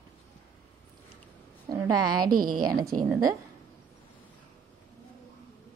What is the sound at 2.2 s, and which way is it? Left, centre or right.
Speech, right.